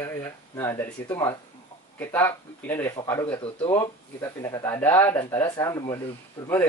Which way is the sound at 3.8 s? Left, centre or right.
Centre.